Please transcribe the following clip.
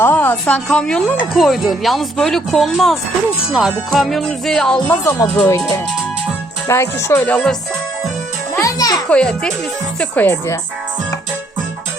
Aa, sen kamyonuna mı koydun? Yalnız böyle konmaz Tuğrul Çınar. Bu kamyonun üzeri almaz ama böyle. Belki şöyle alırsan. Üst üste koy hadi. Üst üste koy hadi.